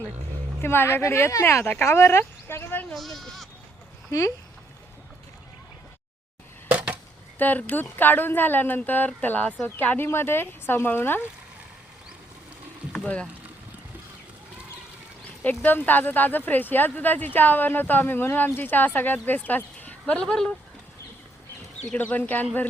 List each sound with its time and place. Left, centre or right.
0.6 s speech: left
2.9 s speech: centre
6.7 s a sound: right
7.3 s speech: left
15.4 s speech: left
21.9 s speech: left